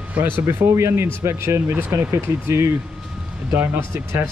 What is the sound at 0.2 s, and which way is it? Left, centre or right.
Speech, right.